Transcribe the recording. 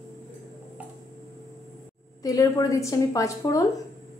তেলের উপরে দিচ্ছি আমি 5 ফোড়ন।